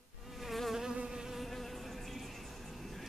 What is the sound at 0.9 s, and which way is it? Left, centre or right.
Insect, centre.